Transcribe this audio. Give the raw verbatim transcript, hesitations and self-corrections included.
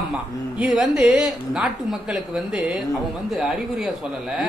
ஆமா, இது வந்து நாட்டு மக்களுக்கு வந்து அவன் வந்து அறிவுரையா சொல்லல.